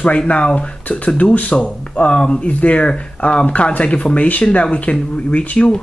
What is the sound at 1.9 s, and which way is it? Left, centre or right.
Speech, left.